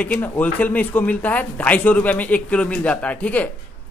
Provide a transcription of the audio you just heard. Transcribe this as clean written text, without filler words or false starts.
लेकिन होलसेल में इसको मिलता है 250 रुपये में 1 किलो मिल जाता है, ठीक है।